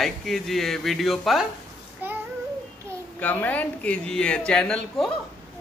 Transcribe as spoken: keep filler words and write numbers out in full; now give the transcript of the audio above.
Like कीजिए, video पर comment कीजिए, चैनल को।